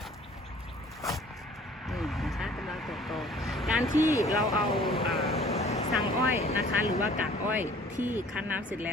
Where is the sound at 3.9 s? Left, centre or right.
Centre.